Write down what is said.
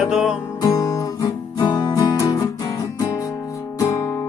Дом.